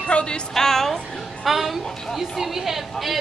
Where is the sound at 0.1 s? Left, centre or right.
Left.